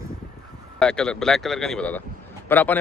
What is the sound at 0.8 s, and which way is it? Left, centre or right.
A man's voice, centre.